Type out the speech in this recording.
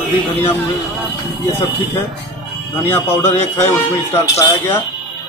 हल्दी, धनिया, ये सब ठीक है। धनिया पाउडर एक है, उसमें स्टार्च पाया गया।